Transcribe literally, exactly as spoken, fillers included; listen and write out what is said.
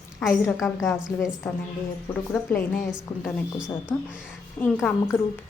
ఐదు రకాల గాజులు వేస్తానండి. ఎప్పుడు కూడా ప్లెయినే వేసుకుంటాను ఎక్కువ శాతం. ఇంకా అమ్మకి రూపు.